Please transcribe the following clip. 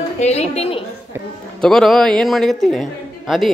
ಹೇಳಿಟ್ಟಿನಿ. ತಗೋರೋ, ಏನು ಮಾಡಿಗತ್ತಿ ಆದಿ?